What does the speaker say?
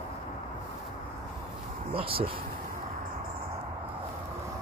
Massive.